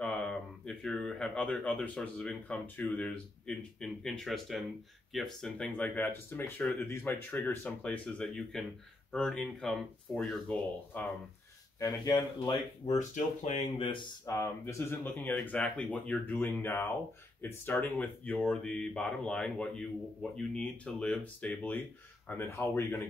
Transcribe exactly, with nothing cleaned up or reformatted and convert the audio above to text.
Um, if you have other other sources of income too, there's in, in interest and gifts and things like that, just to make sure that these might trigger some places that you can earn income for your goal. Um, and again, like we're still playing this, um, this isn't looking at exactly what you're doing now. It's starting with your the bottom line, what you what you need to live stably, and then how are you gonna